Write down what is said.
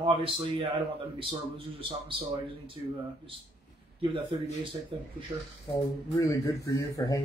Obviously, I don't want them to be sore losers or something, so I just need to just give it that 30 days type thing for sure. Well, really good for you for hanging.